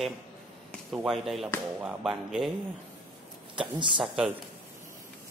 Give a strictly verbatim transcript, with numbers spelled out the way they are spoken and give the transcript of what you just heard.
Tôi quay đây là bộ bàn ghế cảnh xà cừ.